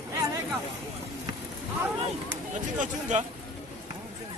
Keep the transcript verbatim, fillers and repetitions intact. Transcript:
Chunga chunga.